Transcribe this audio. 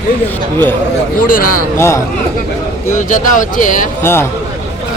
ఇవే. మూడునా? ఈ జత వచ్చి.